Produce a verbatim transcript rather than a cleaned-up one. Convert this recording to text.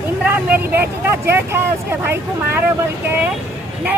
इमरान मेरी बेटी का जेठ है, उसके भाई को मारे बोल के। नहीं।